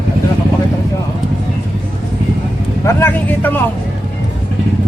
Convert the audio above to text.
Ito na, papakita ko siya. Oh. Para nakikita mo.